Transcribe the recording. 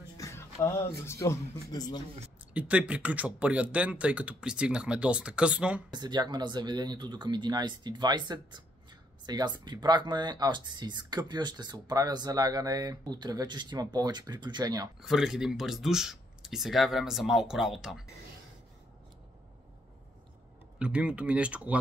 А, защо? Не знам. И тъй приключва първият ден, тъй като пристигнахме доста късно. Седяхме на заведението до към 11:20. Сега се прибрахме, аз ще се изкъпя, ще се оправя за лягане. Утре вече ще има повече приключения. Хвърлих един бърз душ и сега е време за малко работа. Любимото ми нещо, когато